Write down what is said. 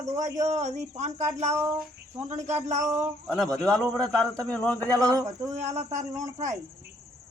દોવા જો, હજી પાન કાર્ડ લાવો, ચૂંટણી કાર્ડ લાવો. અને બધું આલવું પડે તારે? તમે લોન કરી આલો છો? બધું આલો તાર લોન થાય.